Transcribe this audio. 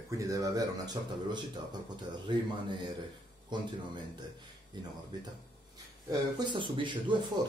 Quindi deve avere una certa velocità per poter rimanere continuamente in orbita. Questa subisce due forti